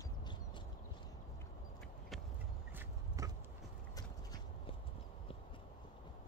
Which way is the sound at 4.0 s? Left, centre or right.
Centre.